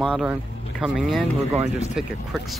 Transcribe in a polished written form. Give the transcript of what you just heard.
Modern coming in. We're going to just take a quick